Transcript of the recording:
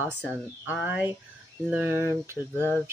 Awesome. I learned to love.